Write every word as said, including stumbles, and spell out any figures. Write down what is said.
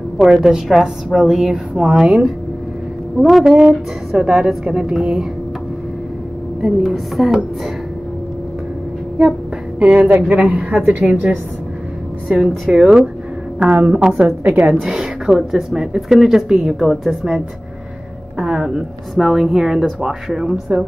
Or the stress relief line. Love it. So that is gonna be the new scent. Yep. And I'm gonna have to change this soon too. Um, also, again, to eucalyptus mint. It's gonna just be eucalyptus mint um, smelling here in this washroom. So.